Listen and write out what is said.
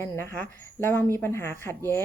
นะคะ ระวังมีปัญหาขัดแย้ง